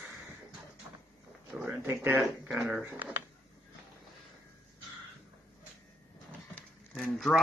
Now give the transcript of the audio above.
So we're going to take that kind of and drop.